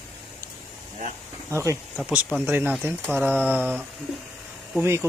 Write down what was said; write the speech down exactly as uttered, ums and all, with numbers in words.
Okay, tapos paandarin natin para umikot.